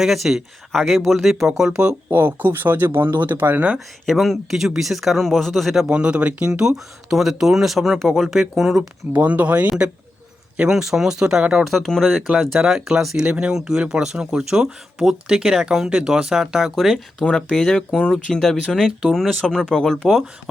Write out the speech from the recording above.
গেছে। আগেই বলতে প্রকল্প খুব সহজে বন্ধ হতে পারে না এবং কিছু বিশেষ কারণবশত সেটা বন্ধ হতে পারে, কিন্তু তোমাদের তরুণের স্বপ্ন প্রকল্পে কোনোরূপ বন্ধ হয়নি এবং সমস্ত টাকাটা, অর্থাৎ তোমরা যারা ক্লাস 11 এবং 12 পড়াশোনা করছো, প্রত্যেকের অ্যাকাউন্টে 10,000 টাকা করে তোমরা পেয়ে যাবে। কোনোরূপ চিন্তার বিষয় নেই। তরুণের স্বপ্ন প্রকল্প।